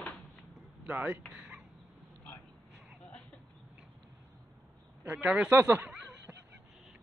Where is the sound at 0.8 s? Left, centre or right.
Centre.